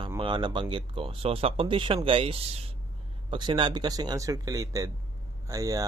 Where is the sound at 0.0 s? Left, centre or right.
Centre.